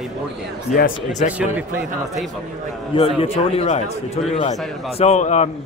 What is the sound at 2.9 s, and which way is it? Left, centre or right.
A man's voice, left.